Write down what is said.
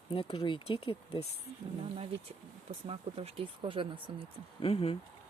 Не кажу, і тільки десь. Вона навіть по смаку трошки схожа на суницю. Угу.